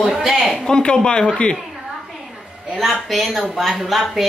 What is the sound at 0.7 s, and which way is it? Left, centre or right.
Speech, centre.